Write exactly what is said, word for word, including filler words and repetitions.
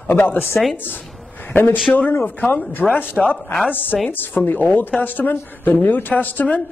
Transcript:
about the saints and the children who have come dressed up as saints from the Old Testament, the New Testament.